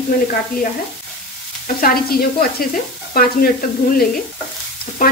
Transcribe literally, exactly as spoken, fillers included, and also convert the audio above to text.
मैंने काट लिया है। अब सारी चीज़ों को अच्छे से पाँच मिनट तक भून लेंगे। पाँच।